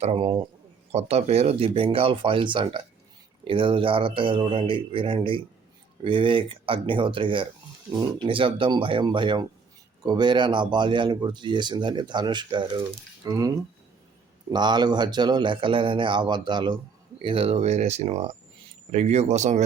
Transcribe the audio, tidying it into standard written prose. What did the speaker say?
చిత్రము. కొత్త పేరు the Bengal files అంట. ఇదేదో జాగ్రత్తగా చూడండి, వినండి. వివేక్ అగ్నిహోత్రి గారు. నిశ్శబ్దం భయం భయం. కుబేరా నా బాల్యాన్ని గుర్తు చేసిందని ధనుష్ గారు. 4 హత్యలు లెక్కలేనని అబద్ధాలు. ఇదేదో వేరే సినిమా. రివ్యూ కోసం.